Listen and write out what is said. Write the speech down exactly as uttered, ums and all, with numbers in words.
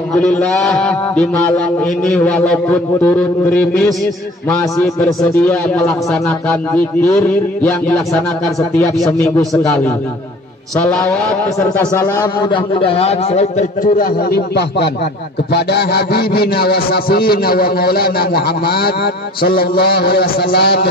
Alhamdulillah di malam ini walaupun turun gerimis masih bersedia melaksanakan zikir yang dilaksanakan setiap seminggu sekali. Salawat beserta salam mudah-mudahan selalu tercurah limpahkan kepada Habibina wa Safina wa Maulana Muhammad sallallahu alaihi wasallam.